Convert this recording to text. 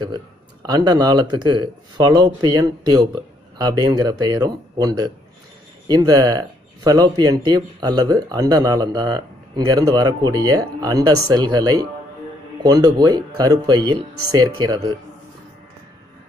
அண்ட நாளத்துக்கு fallopian tube அப்படிங்கிற பெயரும் உண்டு. இந்த ஃபலோப்பியன் டியூப் அல்லது அண்ட நாளம்தான் இங்கிருந்து வரக்கூடிய அண்ட செல்களை கொண்டு போய் கருப்பையில் சேர்க்கிறது.